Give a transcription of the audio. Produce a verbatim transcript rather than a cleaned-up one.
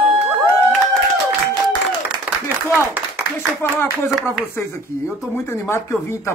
Pessoal, deixa eu falar uma coisa pra vocês aqui. Eu tô muito animado porque eu vim em